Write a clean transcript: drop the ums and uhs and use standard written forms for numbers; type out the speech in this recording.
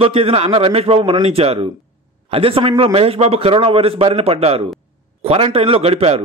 తేదీన అన్న రమేష్ బాబు మరణించారు. అదే సమయంలో మహేష్ బాబు కరోనా వైరస్ బారిన పడ్డారు. క్వారంటైన్లో గడిపారు.